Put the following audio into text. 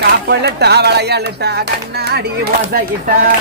காப்பலிட்டா வளையலிட்டா கண்ணாடி ஓசையிட்டா.